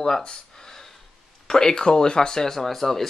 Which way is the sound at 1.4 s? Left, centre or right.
Left.